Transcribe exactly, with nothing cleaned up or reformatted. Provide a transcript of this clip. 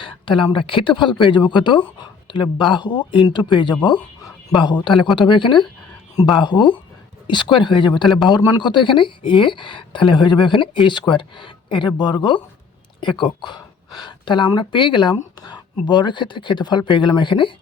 তাহলে আমরা ক্ষেত্রফল পেয়ে যাব কত? তাহলে বাহু ইন্টু পেয়ে যাব বাহু। তাহলে কত হবে এখানে? বাহু স্কোয়ার হয়ে যাবে। তাহলে বাহুর মান কত এখানে? এ। তাহলে হয়ে যাবে এখানে এ স্কোয়ার, এটা বর্গ একক। তাহলে আমরা পেয়ে গেলাম বর্গক্ষেত্রের ক্ষেত্রফল পেয়ে গেলাম এখানে।